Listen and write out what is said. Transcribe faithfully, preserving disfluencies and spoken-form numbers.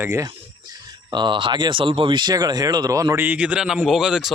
ಹಾಗೆ ಆ, ಹಾಗೆ ಸ್ವಲ್ಪ ವಿಷಯಗಳು ಹೇಳಿದ್ರು ನೋಡಿ. ಈಗಿದ್ರೆ ನಮ್ಗೆ ಹೋಗೋದಕ್ಕೆ.